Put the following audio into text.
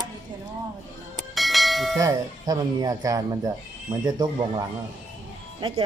ดีเทนอ ไม่ใช่ ถ้ามันมีอาการมันจะเหมือนจะตกบ่องหลังอะ น่าจะ